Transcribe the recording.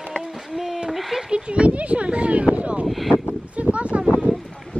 Mais qu'est-ce que tu veux dire, ça? C'est quoi ça, maman?